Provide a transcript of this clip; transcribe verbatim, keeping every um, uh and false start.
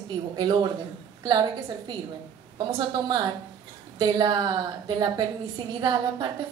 El orden. Claro, hay que ser firme. Vamos a tomar de la, de la permisividad la parte